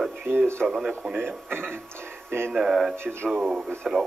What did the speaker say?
توی سالن خونه این چیز رو به اصطلاح.